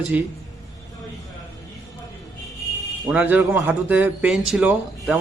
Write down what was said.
ওনার যেরকম হাঁটুতে পেইন ছিল তেমন।